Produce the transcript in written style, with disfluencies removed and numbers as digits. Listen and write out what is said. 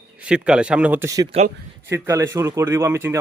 শীতকালে, সামনে হচ্ছে শীতকাল, শীতকালে শুরু করে দিব আমি চিন্তা।